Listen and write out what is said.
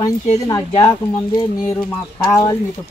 పంచేది నాకు జ్ఞాపకం ఉంది, మీరు మాకు కావాలి, మీతో.